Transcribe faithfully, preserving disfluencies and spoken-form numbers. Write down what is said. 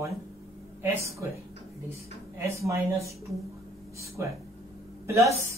S square, it is s minus two square plus.